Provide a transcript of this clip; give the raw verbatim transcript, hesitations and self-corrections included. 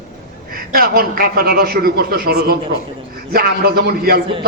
এখন কাফেরারা শুরু করছে ষড়যন্ত্র যে আমরা যেমন হিয়াল কুত্তা।